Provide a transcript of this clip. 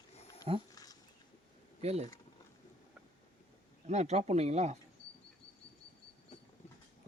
ஆ கேளு அண்ணா, ட்ராப் பண்ணுவீங்களா?